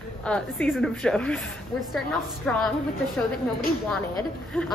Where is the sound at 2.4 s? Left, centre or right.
Centre.